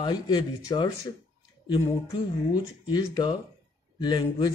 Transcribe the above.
A. Richards, emotive use is the language.